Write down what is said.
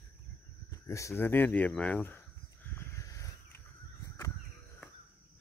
This is an Indian mound.